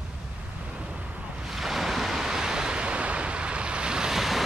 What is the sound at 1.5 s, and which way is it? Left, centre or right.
Waves, centre.